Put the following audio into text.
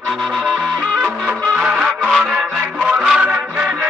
Caracoles de colores.